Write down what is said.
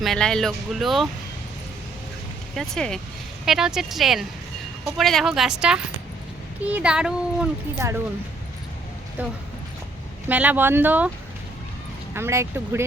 মেলায় লোকগুলো, ঠিক আছে। এটা হচ্ছে ট্রেন। ওপরে দেখো গাছটা, কি দারুণ, কি দারুণ। তো মেলা বন্ধ, আমরা একটু ঘুরে।